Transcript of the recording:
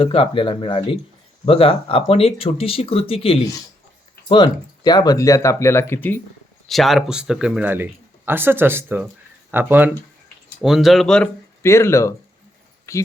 आपल्याला मिळाली. बघा, आपण एक छोटीशी कृती केली, पण त्या बदल्यात आपल्याला किती? चार पुस्तकं मिळाले. असंच असतं, आपण ओंजळभर पेरलं की.